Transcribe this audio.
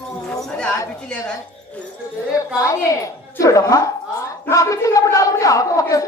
అదే ఆ పిచ్చి లేదా? కానీ చూడమ్మా, నాకు చిన్నప్పుడు ఆకు.